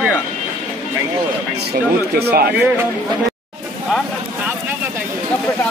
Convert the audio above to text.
सबूत के साथ।